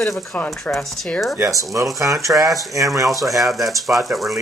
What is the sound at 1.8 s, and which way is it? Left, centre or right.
Speech, right.